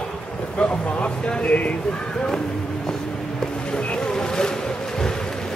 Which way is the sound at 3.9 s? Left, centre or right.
Centre.